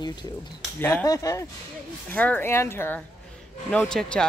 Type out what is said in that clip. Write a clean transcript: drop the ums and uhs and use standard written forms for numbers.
YouTube. Yeah? Her and her. No TikTok.